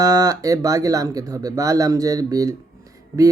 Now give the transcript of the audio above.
এ বাগে লামকে ধরবে, বা লামজের বিল, বি।